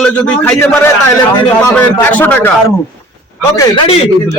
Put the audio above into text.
যদি খাইতে পারে তাহলে তিনি পাবেন 100 টাকা। ওকে, রেডি?